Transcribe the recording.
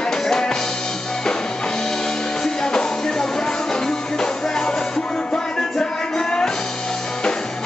See, I'm walking around, I'm looking around, I couldn't find a diamond.